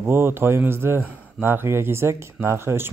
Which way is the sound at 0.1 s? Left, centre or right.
Right.